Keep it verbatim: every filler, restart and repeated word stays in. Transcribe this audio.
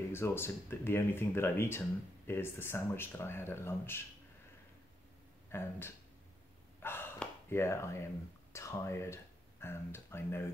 Exhausted. The only thing that I've eaten is the sandwich that I had at lunch. And yeah, I am tired, and I know.